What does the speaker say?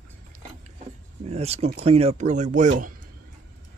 That's going to clean up really well.